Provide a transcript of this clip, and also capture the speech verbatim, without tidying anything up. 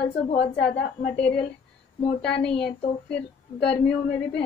Also बहुत ज़्यादा material मोटा नहीं है, तो फिर गर्मियों में भी पहन।